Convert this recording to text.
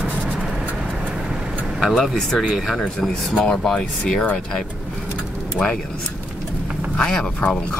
I love these 3800s and these smaller body Sierra type wagons. I have a problem.